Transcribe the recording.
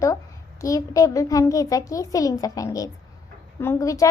की table fan घ्यायचा की सिलिंगचा फॅन घ्यायचा. मग विचार.